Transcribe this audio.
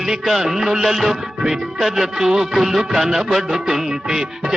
కన్నులలో బిత్తర చూపులు కనబడుతుంటే.